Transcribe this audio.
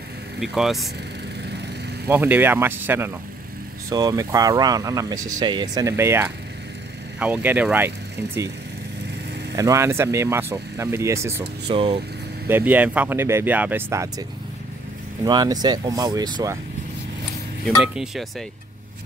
Because wɔho the way a mahyehyɛ no. So mekɔ around ana mehyehyɛeɛ sɛne ɛbɛyɛ a I will get it right. Nti ɛno ara ne sɛ mema so na mede asi so. So baabi a ɛmfa ho ne baabi a wobɛstart, ɛno ara ne sɛ woma wei so a, you making sure sɛ.